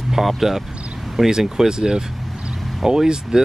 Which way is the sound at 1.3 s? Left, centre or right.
Centre.